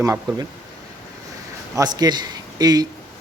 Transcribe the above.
মাফ করবেন। আজকের এই